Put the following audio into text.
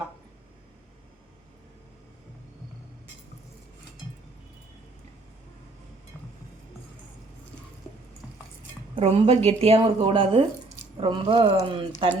ரொம்ப கெட்டியாகவும் இருக்கக்கூடாது, ரொம்ப தண்ணி.